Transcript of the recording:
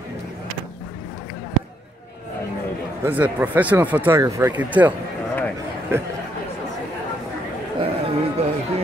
I made it. That's a professional photographer, I can tell. All right. We go here.